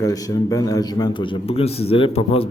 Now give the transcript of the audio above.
Kardeşlerim, ben Ercüment Hoca. Bugün sizlere papaz